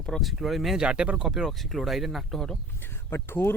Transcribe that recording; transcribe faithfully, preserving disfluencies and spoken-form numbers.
Oxychloride. મેં જાતે પર કોપર ઓક્સીક્લોરાઇડ જ નાખતો હતો, પણ થોડું.